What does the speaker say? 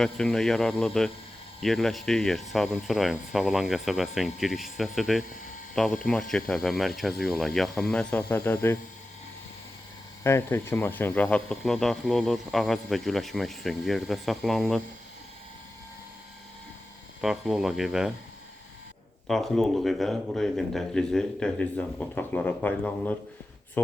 Üçün də yararlıdır. Yerləşdiyi yer Sabunçu rayon Savalan qəsəbəsinin giriş hissəsidir. Davut marketə və mərkəzi yola yaxın məsafədədir. Həyətə iki maşın rahatlıqla daxil olur. Ağac və gül əkmək üçün yerdə saxlanılıb. Daxil olaq evə. Daxil olduq evə. Bura evin dəhlizi, dəhlizdən otaqlara paylanılır. Sol